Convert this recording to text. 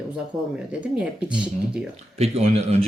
Uzak olmuyor dedim ya, hep bitişik gidiyor. Peki önce.